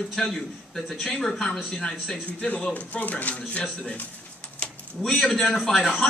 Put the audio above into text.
Tell you that the Chamber of Commerce of the United States, we did a little program on this yesterday. We have identified